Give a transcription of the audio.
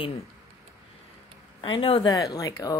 I know that, like, oh,